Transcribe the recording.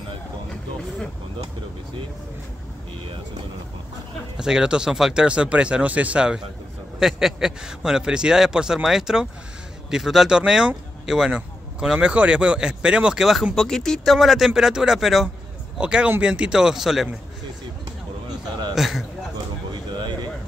Con dos creo que sí, y a los otros no los conozco. Así que los otros son factores sorpresa, no se sabe. Bueno, felicidades por ser maestro, disfrutar el torneo y bueno, con lo mejor. Y después esperemos que baje un poquitito más la temperatura, pero o que haga un vientito solemne. Sí, por lo menos ahora corre un poquito de aire.